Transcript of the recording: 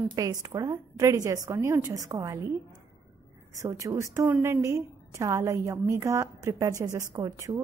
Paste కూడా ready చేసుకొని ఉంచేసుకోవాలి. So చూస్తూ ఉండండి, చాలా యమ్మీగా ప్రిపేర్ చేసేసుకోవచ్చు.